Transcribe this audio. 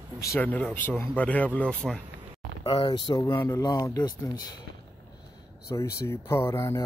We're setting it up, so I'm about to have a little fun. All right, so we're on the long distance. So you see Paul down there.